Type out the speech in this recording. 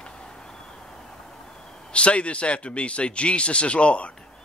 Say this after me. Say, Jesus is Lord.